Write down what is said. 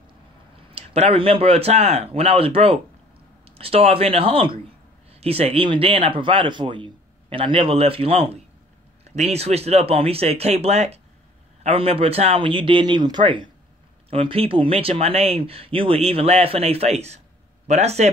But I remember a time when I was broke, starving and hungry. He said, even then I provided for you, and I never left you lonely. Then he switched it up on me. He said, K-Black, I remember a time when you didn't even pray. When people mentioned my name, you would even laugh in their face. But I sat